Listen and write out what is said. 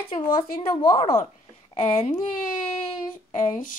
Was in the water, and.